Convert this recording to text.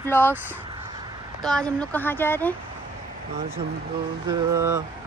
Vlogs. तो आज हम लोग कहाँ जा रहे हैं? आज हम लोग।